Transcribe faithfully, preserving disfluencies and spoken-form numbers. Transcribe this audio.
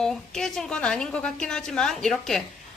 깨진 건 아닌 것 같긴 하지만 이렇게.